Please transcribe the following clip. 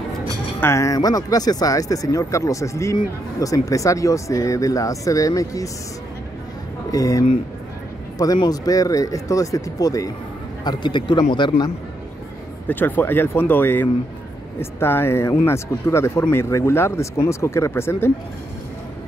Bueno, gracias a este señor Carlos Slim, los empresarios de la CDMX, podemos ver todo este tipo de arquitectura moderna. De hecho, allá al fondo está una escultura de forma irregular, desconozco qué represente.